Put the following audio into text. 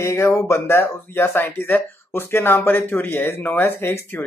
Hague है वो बंदा है या साइंटिस्ट है, उसके नाम पर एक थ्योरी है, is known as Haig's theory.